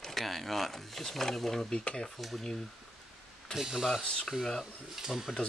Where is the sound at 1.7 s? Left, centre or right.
Left.